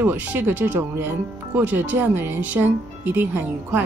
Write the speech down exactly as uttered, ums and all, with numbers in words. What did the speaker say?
我是个这种人，过着这样的人生，一定很愉快。